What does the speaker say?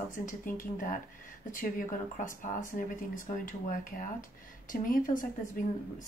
Into thinking that the two of you are going to cross paths and everything is going to work out. To me, it feels like there's been